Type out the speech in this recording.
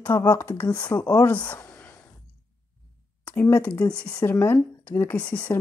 Ṭṭabaq teggen s l'urz. Imma teggen s iserman, teggen akis iserman.